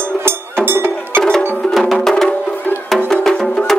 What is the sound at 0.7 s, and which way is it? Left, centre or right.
Music, right.